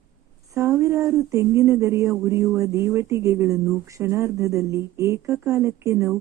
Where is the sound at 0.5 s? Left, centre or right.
Right.